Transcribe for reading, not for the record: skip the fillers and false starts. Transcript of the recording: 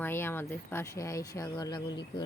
আমাদের পাশে আইসা গলাগলি।